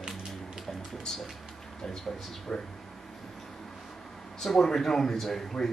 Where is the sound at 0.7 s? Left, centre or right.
Centre.